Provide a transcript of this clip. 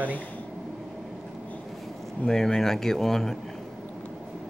May or may not get one.